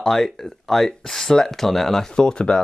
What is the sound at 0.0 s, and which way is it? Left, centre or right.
Speech, centre.